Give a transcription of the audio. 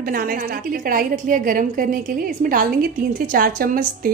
बनाना start के लिए कढ़ाई रख लिया गरम करने के लिए। इसमें डाल देंगे 3 से 4 चम्मच तेल।